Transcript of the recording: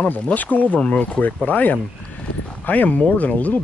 One of them. Let's go over them real quick, but I am more than a little